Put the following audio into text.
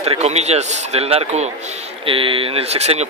Entre comillas, del narco en el sexenio.